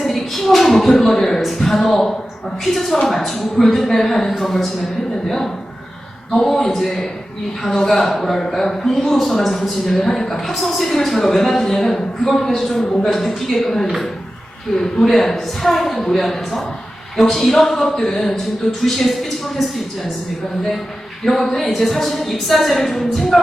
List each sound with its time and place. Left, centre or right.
0.0 s a sound: centre
1.4 s a man's voice: centre
3.1 s a man's voice: centre
6.3 s a man's voice: centre
21.2 s a woman's voice: centre